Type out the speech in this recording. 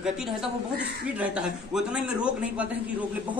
गति रहता है वो बहुत स्पीड रहता है, वो उतना ही में रोक नहीं पाता है कि रोक ले। बहुत।